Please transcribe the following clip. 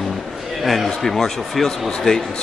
And used to be Marshall Fields, was Dayton.